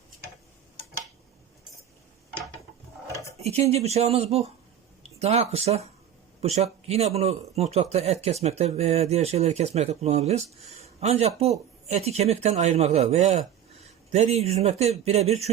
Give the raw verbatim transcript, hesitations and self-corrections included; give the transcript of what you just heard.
İkinci bıçağımız bu. Daha kısa bıçak. Yine bunu mutfakta et kesmekte veya diğer şeyleri kesmekte kullanabiliriz. Ancak bu eti kemikten ayırmakta veya deriyi yüzmekte birebir.